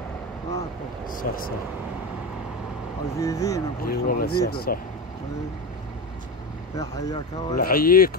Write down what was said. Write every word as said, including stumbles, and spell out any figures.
ماكو. صح صح. عزيزين. اي والله صح صح. يا حياك الله. الله يحييك.